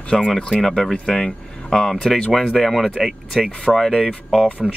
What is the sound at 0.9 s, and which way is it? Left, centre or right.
Speech, left.